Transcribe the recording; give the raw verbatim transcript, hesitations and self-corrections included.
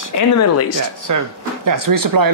And the Middle East. Yeah, so, yeah, so we supply.